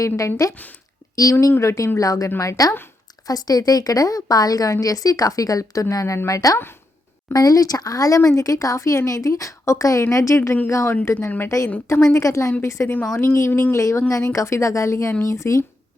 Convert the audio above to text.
ఏంటంటే evening routine vlog అనమాట. First అయితే ఇక్కడ పాలు గాన్ చేసి కాఫీ కలుపుతున్నాను అనమాట. మనలో చాలామందికి కాఫీ అనేది ఒక ఎనర్జీ డ్రింక్గా ఉంటుందన్నమాట. ఎంతమందికి అట్లా అనిపిస్తుంది మార్నింగ్ ఈవినింగ్ లేవంగానే కాఫీ తాగాలి అనేసి.